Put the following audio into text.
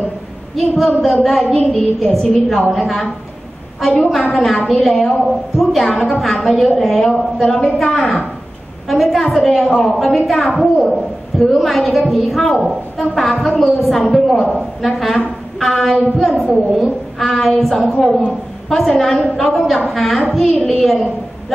ยิ่งเพิ่มเติมได้ยิ่งดีแก่ชีวิตเรานะคะ อายุมาขนาดนี้แล้ว ทุกอย่างเราก็ผ่านมาเยอะแล้ว แต่เราไม่กล้าแสดงออกเราไม่กล้าพูด ถือไม้อย่างกับผีเข้าตั้งปากทั้งมือสั่นไปหมดนะคะ อายเพื่อนฝูง อายสังคม เพราะฉะนั้นเราต้องอยากหาที่เรียน